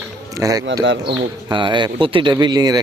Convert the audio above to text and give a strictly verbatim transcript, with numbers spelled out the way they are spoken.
একটা অমুক। হ্যাঁ, প্রতিটা বিল্ডিং এর।